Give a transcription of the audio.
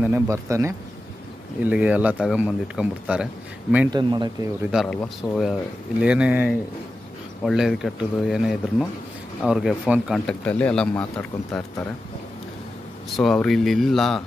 ಬರ್ತಾನೆ ಇಲ್ಲಿಗೆ ಎಲ್ಲ ತಗೊಂಬಂದು ಇಟ್ಕೊಂಬಿಡ್ತಾರೆ. ಮೇಂಟೈನ್ ಮಾಡೋಕ್ಕೆ ಇವ್ರು ಇದ್ದಾರಲ್ವ, ಸೊ ಇಲ್ಲೇನೇ ಒಳ್ಳೇದು ಕೆಟ್ಟದ್ದು ಏನೇ ಇದ್ರೂ ಅವ್ರಿಗೆ ಫೋನ್ ಕಾಂಟ್ಯಾಕ್ಟಲ್ಲಿ ಎಲ್ಲ ಮಾತಾಡ್ಕೊತಾ ಇರ್ತಾರೆ. ಸೊ ಅವ್ರು ಇಲ್ಲಿ ಇಲ್ಲ.